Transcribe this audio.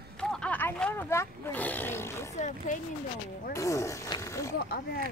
Oh, I know the Blackbird plane. It's a plane in the war. It go up and.